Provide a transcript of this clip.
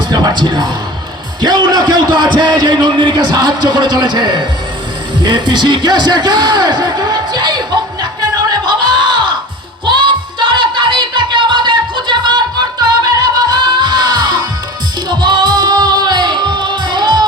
বুঝতে পারছি না, কেউ না কেউ তো আছে যে নন্দিনীকে সাহায্য করে চলেছে। কে পিসি, কে সে, কে? যেই হোক না কেন রে বাবা, খুব তাড়াতাড়ি তাকে আমাদের খুঁজে বার করতে হবে রে বাবা। সবাই।